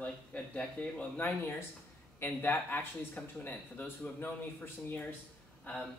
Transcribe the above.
Like a decade, well, 9 years, and that actually has come to an end. For those who have known me for some years,